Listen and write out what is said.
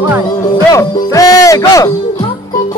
One, two, three, go!